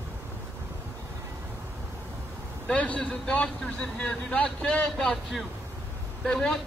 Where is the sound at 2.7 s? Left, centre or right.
Centre.